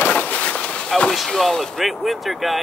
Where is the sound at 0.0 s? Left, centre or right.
Left.